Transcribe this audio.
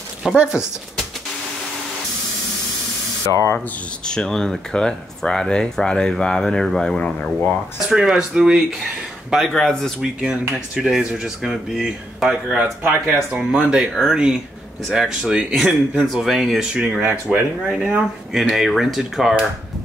My breakfast. Dogs just chilling in the cut. Friday vibing. Everybody went on their walks. That's pretty much the week. Bike rides this weekend. Next 2 days are just gonna be bike rides. Podcast on Monday. Ernie is actually in Pennsylvania shooting Rack's wedding right now in a rented car.